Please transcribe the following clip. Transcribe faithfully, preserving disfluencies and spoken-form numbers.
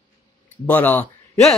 But, uh, yeah.